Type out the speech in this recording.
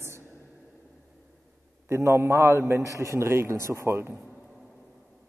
Den normal menschlichen Regeln zu folgen.